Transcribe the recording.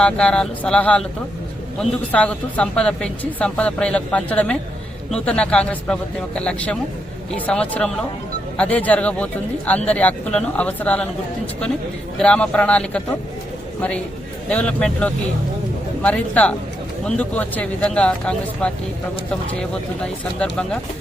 సహకారాలు, సలహాలతో ముందుకు సాగుతూ సంపద పెంచి సంపద ప్రజలకు పంచడమే నూతన కాంగ్రెస్ ప్రభుత్వం యొక్క లక్ష్యము. ఈ సంవత్సరంలో అదే జరగబోతుంది. అందరి హక్కులను, అవసరాలను గుర్తించుకొని గ్రామ ప్రణాళికతో మరి డెవలప్మెంట్లోకి మరింత ముందుకు వచ్చే విధంగా కాంగ్రెస్ పార్టీ ప్రభుత్వం చేయబోతుంది. ఈ సందర్భంగా.